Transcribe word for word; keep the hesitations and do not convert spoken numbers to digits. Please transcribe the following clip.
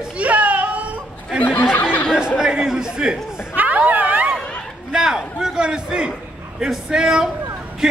Yo! And the distinguished ladies assist. Now, we're gonna see if Sam can.